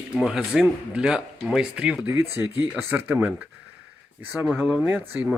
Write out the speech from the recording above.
Магазин для майстрів. Дивіться, який асортимент. І саме головне, цей